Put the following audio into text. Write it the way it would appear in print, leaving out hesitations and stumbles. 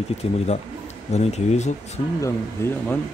있기 때문이다. 나는 계속 성장해야만.